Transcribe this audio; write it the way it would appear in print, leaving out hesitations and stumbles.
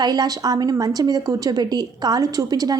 కైలాష్ ఆమెను మంచం మీద కూర్చోబెట్టి కాలు చూపించడానికి.